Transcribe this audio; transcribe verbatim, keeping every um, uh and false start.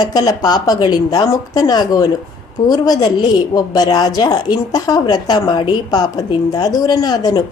ಸಕಲ ಪಾಪಗಳಿಂದ ಮುಕ್ತನಾಗುವನು. ಪೂರ್ವದಲ್ಲಿ ಒಬ್ಬ ರಾಜ ಇಂತಹ ವ್ರತ ಮಾಡಿ ಪಾಪದಿಂದ ದೂರನಾದನು.